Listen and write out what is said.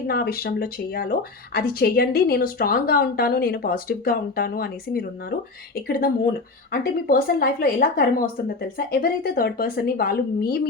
నా విషయంలో చేయాలో అది చెయ్యండి. నేను స్ట్రాంగ్గా ఉంటాను. నేను పాజిటివ్గా ఉంటాను అనేసి మీరున్నారు. ఇక్కడ the moon అంటే మీ పర్సన్ లైఫ్లో ఎలా కర్మ వస్తుందో తెలుసా? ఎవరైతే థర్డ్ పర్సన్ని వాళ్ళు మీ